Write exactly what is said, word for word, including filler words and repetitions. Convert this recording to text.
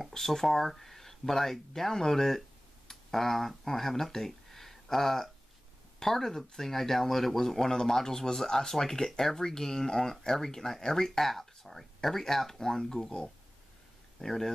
so far, but I downloaded. Uh, oh, I have an update. Uh, part of the thing I downloaded was one of the modules was uh, so I could get every game on every not every app. Sorry, every app on Google. There it is.